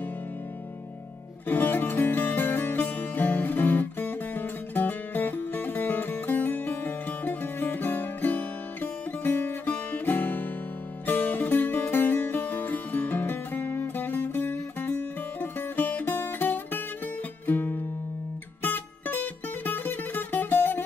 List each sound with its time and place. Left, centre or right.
1.5 s music: left